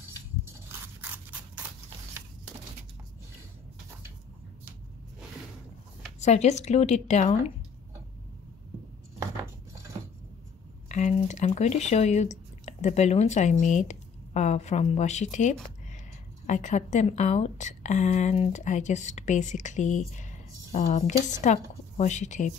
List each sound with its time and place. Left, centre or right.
0.7 s scissors: centre
6.2 s a woman's voice: left
10.9 s a woman's voice: left